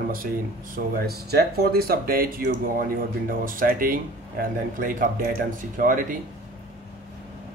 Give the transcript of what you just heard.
Machine. So guys, check for this update. You go on your Windows setting and then click update and security.